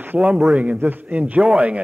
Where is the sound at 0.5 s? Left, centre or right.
Right.